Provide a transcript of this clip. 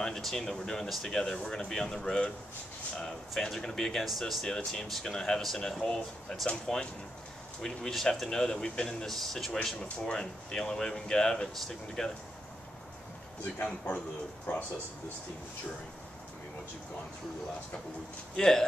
Remind the team that we're doing this together. We're going to be on the road. Fans are going to be against us. The other team's going to have us in a hole at some point, and we just have to know that we've been in this situation before, and the only way we can get out of it is sticking together. Is it kind of part of the process of this team maturing? I mean, what you've gone through the last couple of weeks? Yeah,